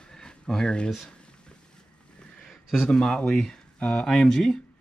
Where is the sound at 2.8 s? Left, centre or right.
Centre.